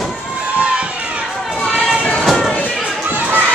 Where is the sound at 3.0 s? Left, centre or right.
Right.